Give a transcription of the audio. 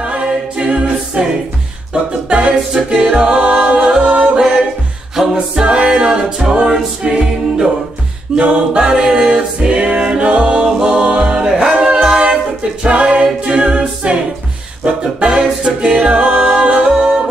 To save, but the banks took it all away. Hung a sign on a torn screen door. Nobody lives here no more. They had a life that they tried to save, but the banks took it all away.